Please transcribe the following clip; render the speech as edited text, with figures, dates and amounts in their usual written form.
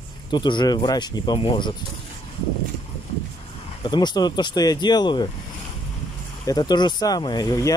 Тут уже врач не поможет. Потому что то, что я делаю, это то же самое.